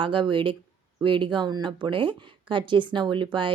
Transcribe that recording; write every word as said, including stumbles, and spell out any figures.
బాగా వేడి వేడిగా ఉన్నప్పుడే కట్ చేసిన ఉల్లిపాయ.